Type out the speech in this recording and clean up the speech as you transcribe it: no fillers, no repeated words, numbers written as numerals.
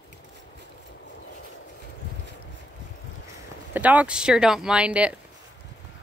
The dogs sure don't mind it.